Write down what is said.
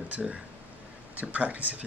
To practice if you.